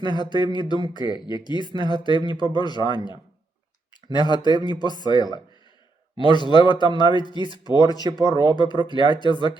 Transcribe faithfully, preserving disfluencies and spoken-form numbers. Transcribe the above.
Негативні думки, якісь негативні побажання, негативні посили. Можливо, там навіть якісь порчі, пороби, прокляття, закляття.